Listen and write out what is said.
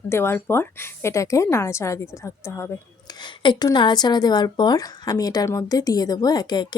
দেওয়ার পর এটাকে নাড়াচাড়া দিতে থাকতে হবে। একটু নাড়াচাড়া দেওয়ার পর আমি এটার মধ্যে দিয়ে দেবো একে একে।